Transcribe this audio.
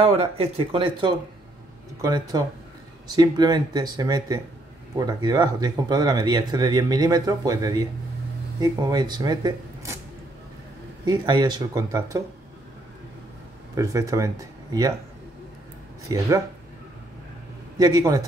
Ahora este conector, el conector simplemente se mete por aquí debajo. Tenéis que comprar de la medida. Este es de 10 milímetros, pues de 10. Y como veis, se mete y ahí ha hecho el contacto perfectamente. Y ya cierra. Y aquí conecta.